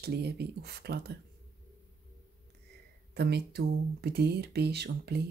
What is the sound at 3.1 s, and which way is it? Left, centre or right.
Speech, right.